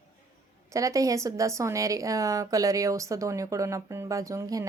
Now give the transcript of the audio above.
चला, तर हे सुद्धा सोनेरी कलर येऊस दोन्हीकडून आपण भाजून घेणार.